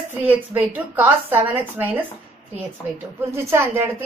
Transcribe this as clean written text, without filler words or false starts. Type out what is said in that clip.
3x by 2 cos 7x minus 3x by 2. புரிஞ்சிச்சா? இந்த இடத்துல.